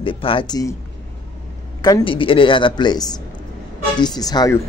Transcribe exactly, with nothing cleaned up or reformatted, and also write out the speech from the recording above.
The party, can it be any other place? This is how you.